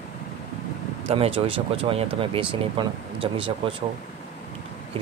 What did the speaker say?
તમે જોઈ શકો છો, અહીંયા તમે બેસીને પણ જમી શકો છો.